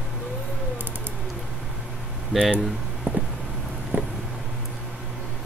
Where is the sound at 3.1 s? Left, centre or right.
Right.